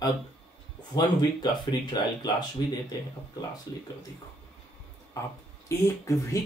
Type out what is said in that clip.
अब 1 वीक का free trial class भी देते हैं, आप क्लास लेकर देखो, आप एक भी।